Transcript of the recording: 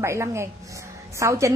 75 ngàn. 69.